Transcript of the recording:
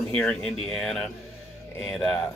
Here in Indiana, and